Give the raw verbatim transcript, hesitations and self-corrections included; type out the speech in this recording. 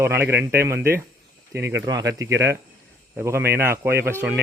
ஒரு நாளைக்கு ரெண்டு டைம் வந்து தீனி கட்டுறோம். அகத்திக்கீரை, அது போக மெயினாக கோயை ஃபஸ்ட் ஒன்றே.